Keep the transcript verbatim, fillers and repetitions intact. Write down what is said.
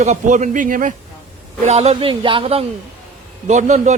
กับปูนมันวิ่งใช่ไหม เวลารถวิ่งยางก็ต้อง โดนน่นโดน